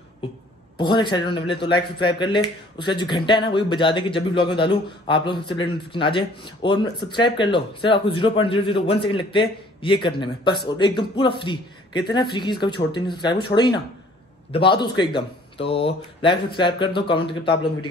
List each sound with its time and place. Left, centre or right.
0.7 s a man's voice: centre